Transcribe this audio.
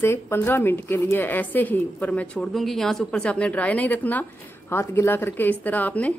से 15 मिनट के लिए ऐसे ही ऊपर मैं छोड़ दूंगी। यहाँ से ऊपर से आपने ड्राई नहीं रखना, हाथ गिला करके इस तरह आपने।